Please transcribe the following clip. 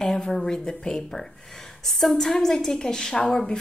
Ever read the paper. Sometimes I take a shower.